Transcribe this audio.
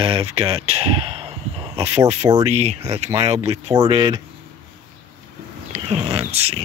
I've got a 440 that's mildly ported. Let's see.